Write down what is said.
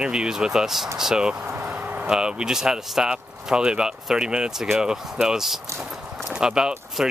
Interviews with us, so we just had to stop probably about 30 minutes ago. That was about 30.